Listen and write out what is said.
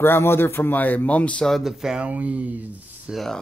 Grandmother from my mom's side of the family,